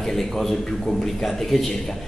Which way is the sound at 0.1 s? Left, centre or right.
Centre.